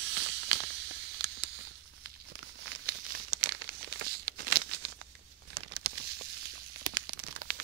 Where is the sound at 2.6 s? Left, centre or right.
Right.